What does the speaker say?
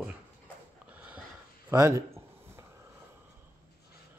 Find it.